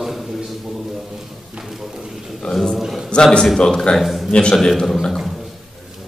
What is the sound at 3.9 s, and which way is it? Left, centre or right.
Speech, centre.